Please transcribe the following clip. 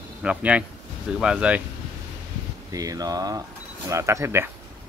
Lọc nhanh, giữ 3 giây thì nó là tắt hết đèn.